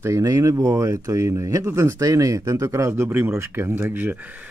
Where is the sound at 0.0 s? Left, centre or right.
Right.